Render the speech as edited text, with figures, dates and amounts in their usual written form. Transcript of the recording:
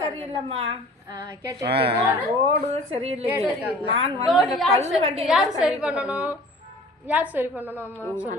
சரியில்லைம்மா. கேட்டு ரோடு சரியில்லைங்க. நான் வந்து இந்த கல் வண்டி யார் சரி பண்ணணும்? யார் சரி பண்ணணும் அம்மா?